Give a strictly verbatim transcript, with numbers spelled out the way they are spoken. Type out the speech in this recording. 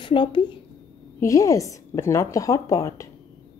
Floppy? Yes, but not the hot pot.